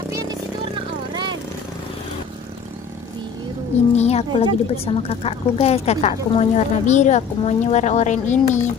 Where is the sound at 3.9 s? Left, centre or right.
Left.